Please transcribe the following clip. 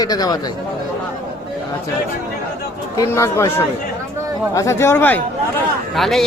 এটা দেওয়া যায়। আচ্ছা আচ্ছা, 3 মাস বয়স হবে। আচ্ছা জিয়াউর ভাই, তাহলে।